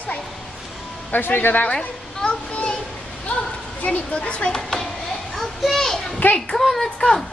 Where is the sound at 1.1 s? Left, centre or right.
Left.